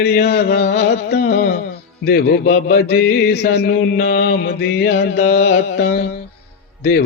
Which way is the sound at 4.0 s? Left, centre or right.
Left.